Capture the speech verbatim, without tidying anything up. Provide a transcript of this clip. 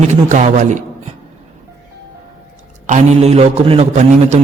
నువ్వు కావాలి. ఆయన ఈ లోకంలో నేను ఒక పని నిమిత్తం.